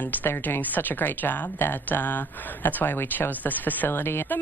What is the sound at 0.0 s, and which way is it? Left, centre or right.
Speech, left.